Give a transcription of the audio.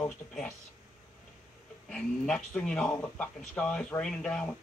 Goes to piss. And next thing you know, the fucking sky's raining down with